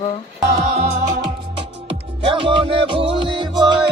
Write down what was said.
কেমনে ভুলিব।